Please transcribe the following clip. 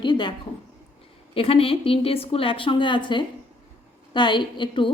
দেখো। এখানে তিনটে স্কুল একসঙ্গে আছে, তাই একটু।